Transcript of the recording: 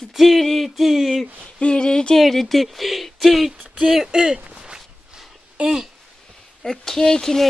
Do do do do do do do do do. Okay, can I?